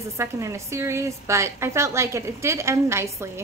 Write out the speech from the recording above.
The second in a series, but I felt like it did end nicely.